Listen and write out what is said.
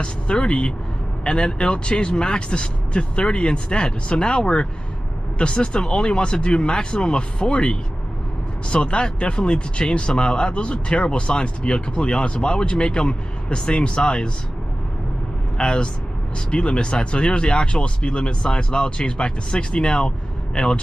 As 30, and then it'll change max to 30 instead. So now the system only wants to do maximum of 40. So that definitely needs to change somehow. Those are terrible signs, to be completely honest. Why would you make them the same size as speed limit sign? So here's the actual speed limit sign. So that'll change back to 60 now, and it'll